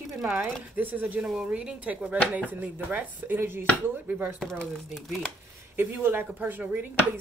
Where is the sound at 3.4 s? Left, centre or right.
Right.